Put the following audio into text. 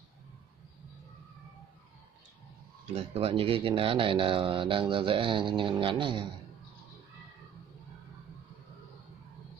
Đây các bạn, như cái lá này là đang ra rễ ngắn ngắn này.